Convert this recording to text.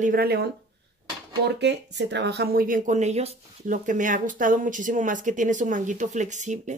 Libra León, porque se trabaja muy bien con ellos. Lo que me ha gustado muchísimo más que tiene su manguito flexible.